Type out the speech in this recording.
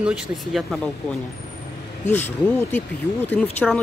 Ночно сидят на балконе. И жрут, и пьют. И мы вчера ночью.